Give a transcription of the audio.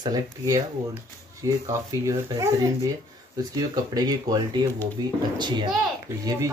Select किया और ये काफ़ी जो है बेहतरीन भी है। उसकी जो कपड़े की क्वालिटी है वो भी अच्छी है। तो ये भी।